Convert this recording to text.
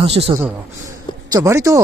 そうそう。じゃあ割と。